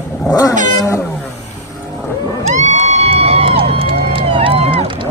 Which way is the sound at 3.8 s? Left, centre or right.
Right.